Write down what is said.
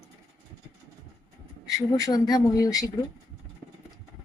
শুভ সন্ধ্যা মহিষী গ্রুপ।